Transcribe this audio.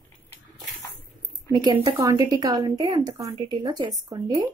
మీకు ఎంత క్వాంటిటీ కావాలంటే అంత క్వాంటిటీలో చేసుకోండి.